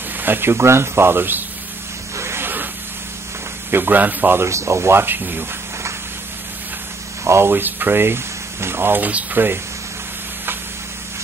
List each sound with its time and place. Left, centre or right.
0.2 s speech: right
2.1 s a sound: right
3.7 s speech: right
4.4 s speech: right
7.2 s speech: right